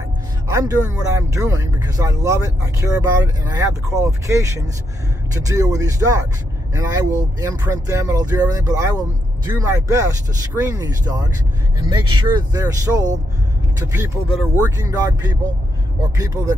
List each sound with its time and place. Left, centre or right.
0.5 s speech: centre
16.2 s speech: centre